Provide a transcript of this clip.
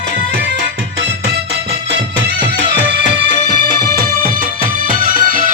(no speech)